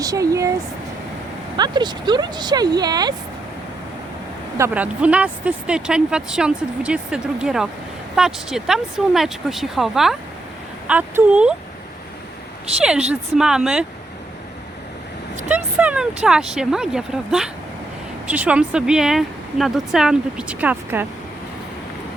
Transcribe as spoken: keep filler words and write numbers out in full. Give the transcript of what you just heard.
Dzisiaj jest... Patryś, który dzisiaj jest? Dobra, dwunastego styczeń dwa tysiące dwudziesty drugi rok. Patrzcie, tam słoneczko się chowa, a tu księżyc mamy. W tym samym czasie. Magia, prawda? Przyszłam sobie nad ocean wypić kawkę.